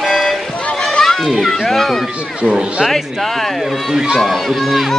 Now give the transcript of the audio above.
It's 136 girls, Nice dive. Freestyle in lane.